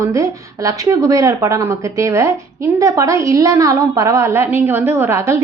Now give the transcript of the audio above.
வந்து லக்ஷ்மி குபேரர் படம் நமக்கு தேவை. இந்த படம் இல்லைனாலும் பரவாயில்ல, நீங்கள் வந்து ஒரு அகல்.